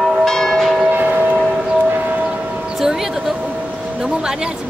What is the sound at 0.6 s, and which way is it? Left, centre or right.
Train, centre.